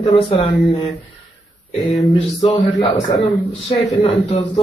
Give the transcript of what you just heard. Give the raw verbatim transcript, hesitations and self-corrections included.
مثلا مش ظاهر، لا بس أنا مش شايف انه انت.